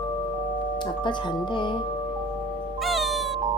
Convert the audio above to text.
아빠 잔대.